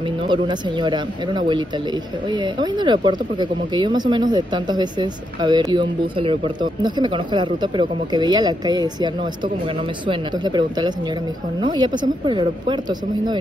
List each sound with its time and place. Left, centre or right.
0.3 s speech: centre
2.6 s speech: centre